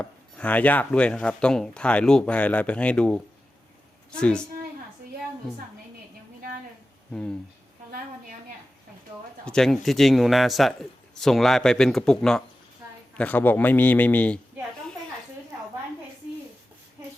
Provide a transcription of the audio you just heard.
หายากด้วยนะครับ ต้องถ่ายรูปถ่ายอะไรไปให้ดู ใช่ สื่อ ใช่ค่ะซื้อยากหนูสั่งในเน็ตยังไม่ได้เลย อืม ตอนแรกวันนี้เนี่ยแต่งตัวว่าจะ ที่จริงหนูนาส่งไลน์ไปเป็นกระปุกเนาะ ใช่ค่ะ แต่เขาบอกไม่มีไม่มี เดี๋ยวต้องไปหาซื้อแถวบ้านเพซี่เพ